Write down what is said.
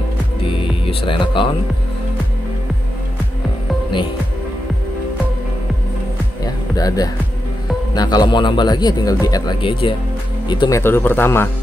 Di user and account. Nih. Ya, udah ada. Nah, kalau mau nambah lagi ya tinggal di add lagi aja. Itu metode pertama.